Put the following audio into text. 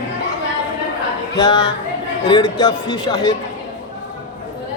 ह्या red cap fish आहेत.